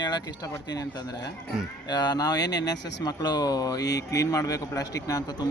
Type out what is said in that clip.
ಹೇಳಕ್ಕೆ ಇಷ್ಟಪಡ್ತೀನಿ ಅಂತಂದರೆ, ನಾವೇನು NSS ಮಕ್ಕಳು ಈ ಕ್ಲೀನ್ ಮಾಡಬೇಕು ಪ್ಲಾಸ್ಟಿಕ್ನ ಅಂತ ತುಂಬ.